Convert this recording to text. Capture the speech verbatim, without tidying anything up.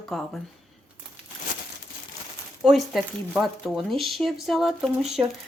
Кави. Ось такий батон іще взяла, тому що